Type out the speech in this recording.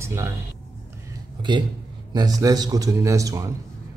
9. Okay, next let's go to the next one.